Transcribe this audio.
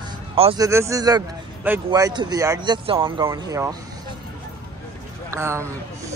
Also, this is a way to the exit, so I'm going here.